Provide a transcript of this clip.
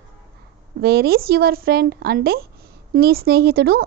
Where is your friend అంటే నీ స్నేహితుడు.